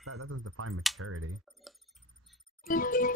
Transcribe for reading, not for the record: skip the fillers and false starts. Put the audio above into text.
That doesn't define maturity.